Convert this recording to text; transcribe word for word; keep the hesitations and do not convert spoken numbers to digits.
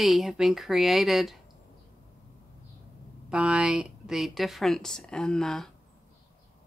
Have been created by the difference in the